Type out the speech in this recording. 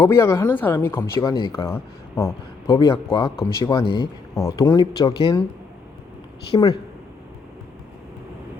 법의학을 하는 사람이 검시관이니까 법의학과 검시관이 독립적인 힘을.